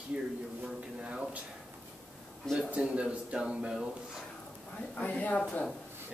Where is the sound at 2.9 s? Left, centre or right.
Centre.